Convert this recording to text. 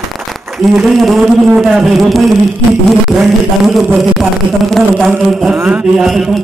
ఈ విధంగా రోజుకు 150 రూపాయలు whisky, beer, brandy తాగుతూ పోతే 25 సంవత్సరాలు తాగుతూ చేస్తే 50 సంవత్సరాలు.